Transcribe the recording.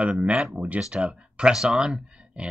Other than that, we'll just press on.